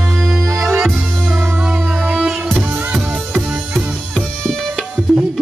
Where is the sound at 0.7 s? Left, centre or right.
Centre.